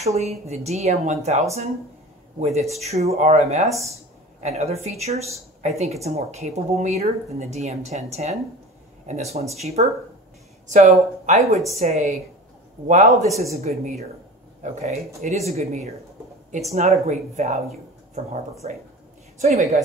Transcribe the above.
Actually, the DM1000 with its true RMS and other features, I think it's a more capable meter than the DM1010, and this one's cheaper. So I would say, while this is a good meter, okay, it is a good meter, it's not a great value from Harbor Freight. So anyway, guys,